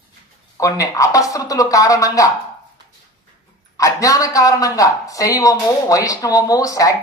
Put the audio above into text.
కొన్ని అపశృతుల కారణంగా, అజ్ఞాన కారణంగా శైవము, వైష్ణవము,